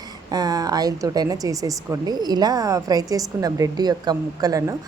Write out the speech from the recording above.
Oil తోటైనా చేసేసుకోండి. ఇలా fry చేసుకున్న బ్రెడ్ యొక్క ముక్కలను.